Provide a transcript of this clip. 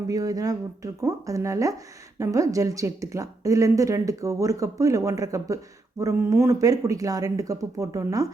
கம்பியோ எதுனா விட்டுருக்கோம். அதனால் நம்ம ஜலிச்சு எடுத்துக்கலாம். இதுலேருந்து 1 கப்பு இல்லை 1.5 கப்பு, ஒரு 3 பேர் குடிக்கலாம். 2 கப்பு போட்டோன்னா.